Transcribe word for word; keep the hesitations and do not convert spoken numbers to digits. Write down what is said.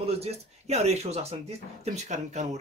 دِتھ یا ریشوز آسان دِتھ، تِم چھِ کَرٕنۍ کنوٲرٹ۔